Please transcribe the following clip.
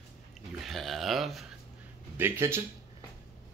You have big kitchen.